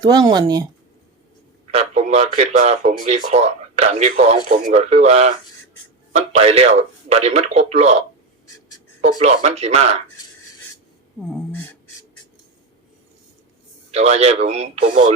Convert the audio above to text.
ตัวงวดนี้ ครับ ผมว่าคิดว่าผมวิเคราะห์ การวิเคราะห์ของผมก็คือว่า มันไปแล้ว บัดนี้มันครบรอบ ครบรอบมันสิมา แต่ว่าอย่าให้ผมเว้า